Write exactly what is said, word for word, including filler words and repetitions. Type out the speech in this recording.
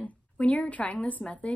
When you're trying this method,